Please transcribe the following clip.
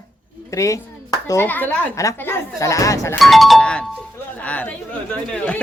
3, 2, Salaan. Ano? Salaan, salaan, salaan. Salaan.